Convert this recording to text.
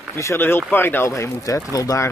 Nu zeggen dat we heel het park daar omheen moeten, hè? Terwijl daar.